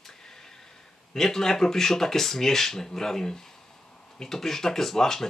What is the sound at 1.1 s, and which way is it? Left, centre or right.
Speech, centre.